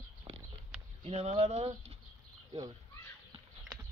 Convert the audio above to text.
این هم بردارم. بیا.